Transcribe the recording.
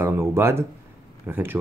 מעובד, ולכן תשובה.